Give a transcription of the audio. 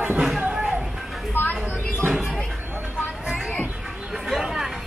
500 की।